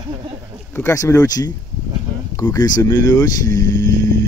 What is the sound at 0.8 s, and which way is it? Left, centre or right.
Speech, left.